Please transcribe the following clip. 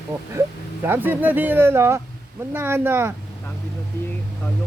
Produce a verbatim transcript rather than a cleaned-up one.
สามสิบนาทีเลยเหรอ มันนานนะ สามสิบนาทีต่อยก